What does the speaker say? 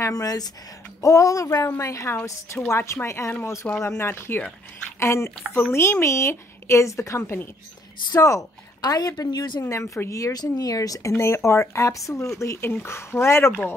Cameras all around my house to watch my animals while I'm not here. And Faleemi is the company. So I have been using them for years and years, and they are absolutely incredible.